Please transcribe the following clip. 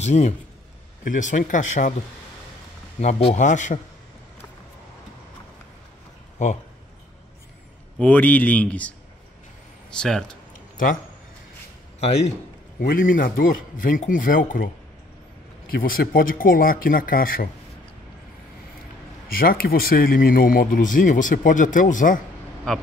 Ele é só encaixado na borracha. Ó. O-rings. Certo. Tá? Aí, o eliminador vem com velcro, que você pode colar aqui na caixa, ó. Já que você eliminou o módulozinho, você pode até usar a